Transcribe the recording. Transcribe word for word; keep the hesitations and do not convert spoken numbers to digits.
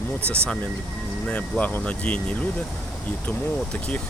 Тому це самі неблагонадійні люди, і тому таких.